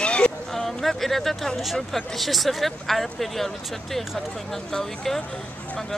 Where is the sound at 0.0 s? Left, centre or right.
Left.